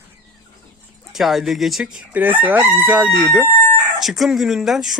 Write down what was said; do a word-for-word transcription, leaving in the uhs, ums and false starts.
iki aylığı geçik. Preseler güzel büyüdü. Çıkım gününden şu